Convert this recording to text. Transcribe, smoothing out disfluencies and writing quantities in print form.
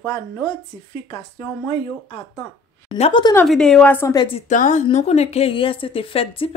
Notifikasyon mwen yo a tan. N ap antre nan videyo a san pèdi tan, nou konnen ke yè se te fèt di.